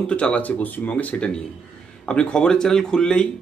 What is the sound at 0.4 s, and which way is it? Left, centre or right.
Speech, left.